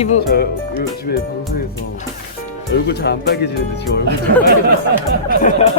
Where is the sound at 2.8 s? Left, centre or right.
Left.